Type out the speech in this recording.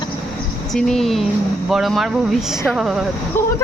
চিনি বড় মার ভবিষ্যৎ।